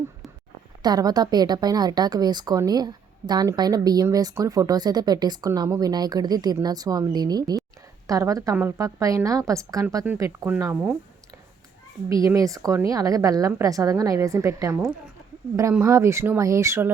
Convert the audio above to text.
తర్వాత ఆ పీట పైన అరిటాకు వేసుకొని దానిపైన బియ్యం వేసుకొని ఫొటోస్ అయితే పెట్టేసుకున్నాము వినాయకుడిది, తిరునాథ స్వామిదిని. తర్వాత తమలపాకు పైన పసుపు గణపతిని పెట్టుకున్నాము బియ్యం వేసుకొని. అలాగే బెల్లం ప్రసాదంగా నైవేద్యం పెట్టాము. బ్రహ్మ, విష్ణు, మహేశ్వరులు.